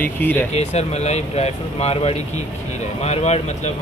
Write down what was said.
खीर है, केसर मलाई dry fruit Marwari की खीर है। मारवाड़ मतलब।